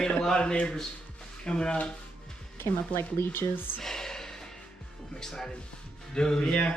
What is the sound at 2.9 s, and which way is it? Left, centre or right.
Speech, left.